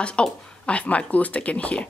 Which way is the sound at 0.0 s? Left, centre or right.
Left.